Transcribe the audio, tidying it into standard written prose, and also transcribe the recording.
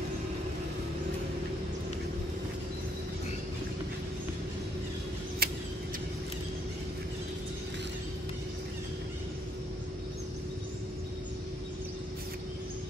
(no speech)